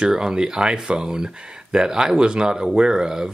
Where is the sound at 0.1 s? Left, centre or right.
Centre.